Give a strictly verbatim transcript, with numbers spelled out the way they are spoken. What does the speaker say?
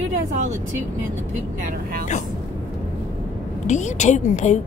Who does all the tooting and the pooting at our house? Do you toot and poot?